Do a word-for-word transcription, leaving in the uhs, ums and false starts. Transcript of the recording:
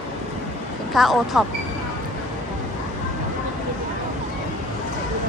สินค้าโอท็อป